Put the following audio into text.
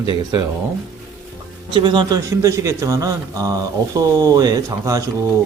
되겠어요. 집에서는 좀 힘드시겠지만은 업소에 장사하시고.